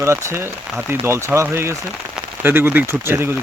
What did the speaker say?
বেড়াচ্ছে, হাতি দল ছাড়া হয়ে গেছে, এদিক ওদিক ছুটছে। এদিক ওদিক।